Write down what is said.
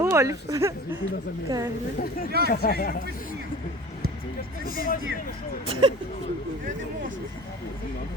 Гольф. Кегля.